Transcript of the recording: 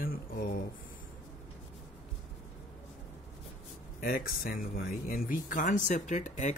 Of x and y, and we can't separate x.